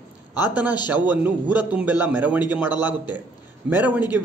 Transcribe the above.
ಆತನ ಶವವನ್ನು ಊರ ತುಂಬೆಲ್ಲ ಮೆರವಣಿಗೆ ಮಾಡಲಾಗುತ್ತೆ. ಮೆರವಣಿಗೆ.